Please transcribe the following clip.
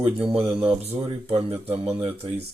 Сьогодні у мене на обзорі пам'ятна монета із